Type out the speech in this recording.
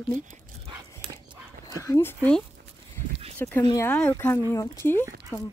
Enfim, deixa eu caminhar, eu caminho aqui. Vamos.